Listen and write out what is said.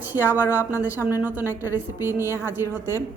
আবারও আপনাদের সামনে নতুন একটা রেসিপি নিয়ে হাজির হতে।